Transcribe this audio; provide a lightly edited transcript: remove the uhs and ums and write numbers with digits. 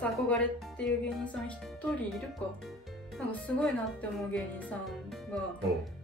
憧れっていう芸人さん一人いるか。なんかすごいなって思う芸人さんが。